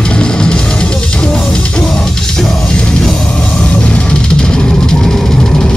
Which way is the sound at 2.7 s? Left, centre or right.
Centre.